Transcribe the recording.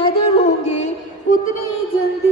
होंगे उतने ही जल्दी।